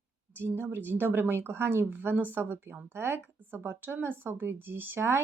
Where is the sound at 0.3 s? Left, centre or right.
Right.